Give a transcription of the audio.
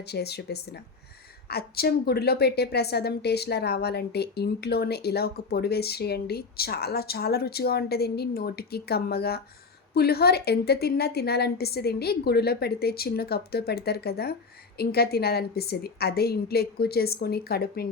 చేసి చూపిస్తున్నా. అచ్చం గుడిలో పెట్టే ప్రసాదం టేస్ట్లా రావాలంటే ఇంట్లోనే ఇలా ఒక పొడి వేసి చేయండి. చాలా చాలా రుచిగా ఉంటుందండి. నోటికి కమ్మగా. పులిహోర ఎంత తిన్నా తినాలనిపిస్తుంది అండి. గుడిలో పెడితే చిన్న కప్పుతో పెడతారు కదా, ఇంకా తినాలనిపిస్తుంది. అదే ఇంట్లో ఎక్కువ చేసుకొని కడుపు నిండా.